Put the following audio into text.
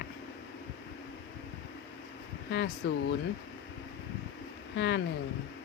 50 51